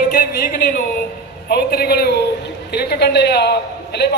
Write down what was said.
ವೀಗ ನೀನು ಅವತರಿಗಳು ತಿರುಕಕಂಡೆಯ ಎಲೆ.